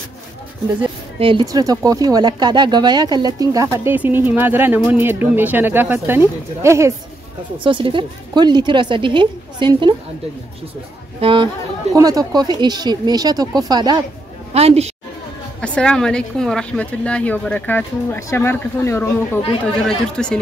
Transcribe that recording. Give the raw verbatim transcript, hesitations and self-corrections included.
እንደዚህ litira tokkoo fi walakkaadha. Gabayaa kallattiin gaafadhee isinii himaa jira. Namoonni hedduun meeshaa na gaafattani. Ehes ሶስት ሊትር kun litira sadii ስንት ነው? Kuma tokkoo fi ishi meeshaa tokkoffaadha. አንድ። Assalaamu alaikum warahmatullaahi wabarakaatu. Ashama harka fuuni Oromoo koo guutuu jirra jirtu isin.